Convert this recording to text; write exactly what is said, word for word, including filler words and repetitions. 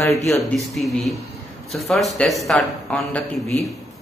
Quality of this T V. So first, let's start on the T V.